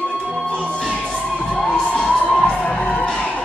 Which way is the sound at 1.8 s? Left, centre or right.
Left.